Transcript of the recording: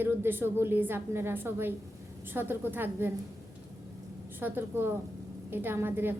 উদ্দেশ্য বলি যে আপনারা সবাই সতর্ক থাকবেন, সতর্ক এটা আমাদের।